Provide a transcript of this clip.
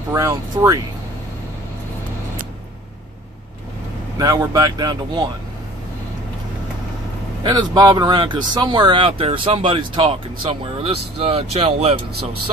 Around 3. Now we're back down to 1. And it's bobbing around because somewhere out there, somebody's talking somewhere. This is Channel 11, so.